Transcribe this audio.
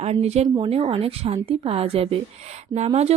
আর নিজের মনেও অনেক শান্তি পাওয়া যাবে। নামাজও।